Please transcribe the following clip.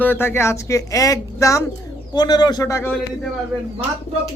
হয়ে থাকে আজকে একদম 1500 টাকা হলে নিতে পারবেন, মাত্র।